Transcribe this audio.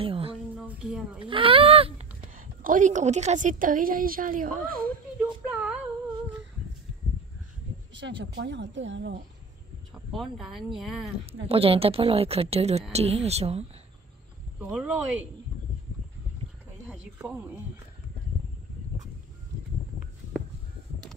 Ôi thì cậu thì khá xí tới ra ra liền. Sao chả có nhau tôi à rồi. Chả có đá nhà. Ôi trời ta phải lo khởi trời được trí hay sao? Đó rồi. Cái hai chị phong ấy.